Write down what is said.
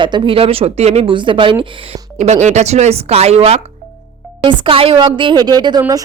এত ভিড় হবে সত্যি আমি বুঝতে পারিনি। এবং এটা ছিল sky walk. Sky walk দিয়ে হেঁটে হেঁটে তোমরা।